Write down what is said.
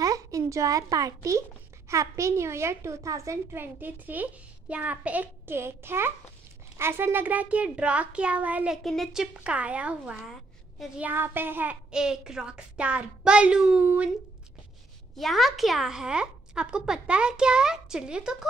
Enjoy party, happy new year 2023। यहाँ पे एक केक है, ऐसा लग रहा है कि ये ड्रॉ किया हुआ है लेकिन ये चिपकाया हुआ है। फिर यहाँ पे है एक rock star balloon. यहाँ क्या है आपको पता है क्या है? चलिए तो।